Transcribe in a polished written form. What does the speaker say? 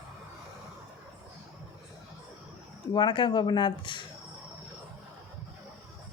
வணக்கம் கோபிநாத்.